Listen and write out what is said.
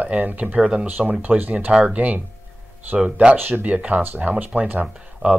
And compare them to someone who plays the entire game. So that should be a constant. How much playing time?